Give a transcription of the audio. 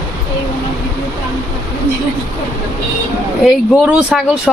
এই গরু ছাগল।